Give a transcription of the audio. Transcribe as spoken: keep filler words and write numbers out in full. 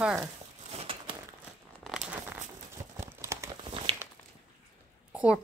Car. Corp.